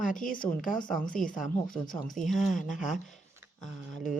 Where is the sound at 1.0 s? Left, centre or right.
Centre.